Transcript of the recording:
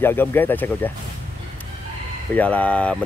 Giờ gom ghế tại sân cầu tre. Bây giờ là mình.